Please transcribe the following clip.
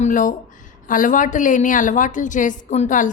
అలవాటు లేని అలవాట్లు చేసుకుంటూ.